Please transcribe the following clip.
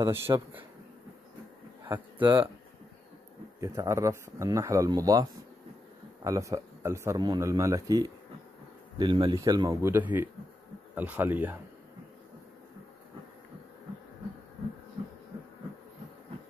هذا الشبك حتى يتعرف النحل المضاف على الفرمون الملكي للملكة الموجودة في الخلية.